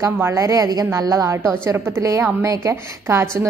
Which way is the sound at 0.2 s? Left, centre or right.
Right.